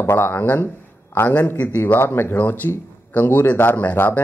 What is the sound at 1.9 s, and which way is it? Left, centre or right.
Speech, left.